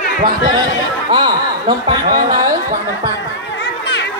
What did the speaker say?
ខ្វះទៀតទេ អនំប៉័ងនៅ ខ្វះនំប៉័ង។